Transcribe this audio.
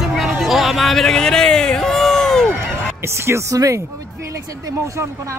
Oh, ama amin na ganyan eh. Oh! Excuse me. With feelings and emotion ko na.